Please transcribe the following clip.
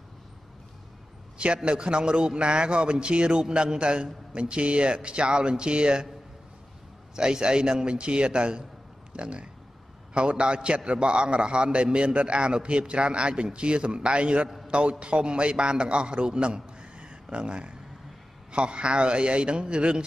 ចិត្តនៅក្នុងរូបណាក៏បញ្ជារូបនឹងទៅ បញ្ជាខ្យល់ បញ្ជាស្អីស្អីនឹងបញ្ជាទៅហ្នឹងហើយ រហូតដល់ចិត្តរបស់អង្គរហន្តដែលមានឫទ្ធិអានុភាពច្រើន អាចបញ្ជាសម្ដែងឫទ្ធិតូចធំអីបានទាំងអស់រូបហ្នឹងហ្នឹងហើយ ហោះហើរអីអីហ្នឹងរឿង។